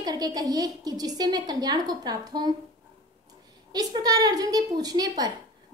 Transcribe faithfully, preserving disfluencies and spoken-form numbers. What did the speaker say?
करके कहिए कि जिससे मैं कल्याण को प्राप्त हूँ। इस प्रकार अर्जुन के पूछने पर।